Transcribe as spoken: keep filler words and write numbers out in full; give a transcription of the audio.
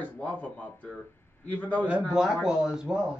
Love him up there, even though he's And not Blackwell as well.